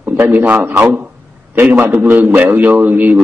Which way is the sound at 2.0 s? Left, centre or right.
Right.